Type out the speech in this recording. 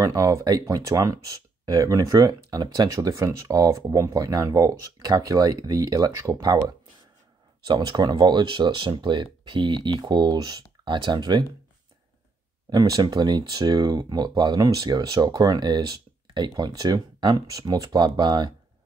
Current of 8.2 amps running through it and a potential difference of 1.9 volts. Calculate the electrical power. So that one's current and voltage, so that's simply P equals I times V. And we simply need to multiply the numbers together. So current is 8.2 amps multiplied by